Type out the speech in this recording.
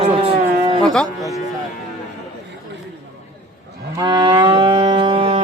কত?